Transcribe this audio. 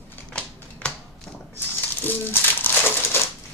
Alex Steen.